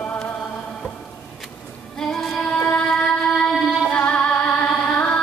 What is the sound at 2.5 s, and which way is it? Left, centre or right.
Music, centre.